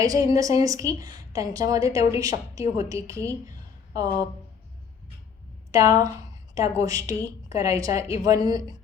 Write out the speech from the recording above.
In the sense की त्यांच्यामध्ये तेवढी शक्ती होती की त्या त्या गोष्टी करायच्या इवन.